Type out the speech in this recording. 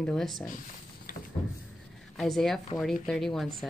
To listen. Isaiah 40:31 says,